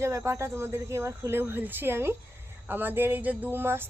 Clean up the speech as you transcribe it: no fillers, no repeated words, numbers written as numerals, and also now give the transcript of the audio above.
ব্যাপারটা তোমাদেরকে এবার খুলে বলছি আমি। আমাদের এই যে 2 মাস